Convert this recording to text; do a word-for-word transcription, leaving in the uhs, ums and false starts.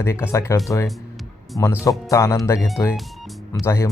कसा खेळतोय, मनसोक्त आनंद घेतोय. आमचा हे.